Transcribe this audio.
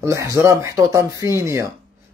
الحجرة محطوطة مفينيه.